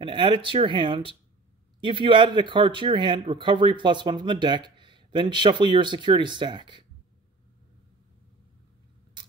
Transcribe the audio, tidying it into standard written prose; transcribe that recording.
and add it to your hand. If you added a card to your hand, recovery +1 from the deck, then shuffle your security stack.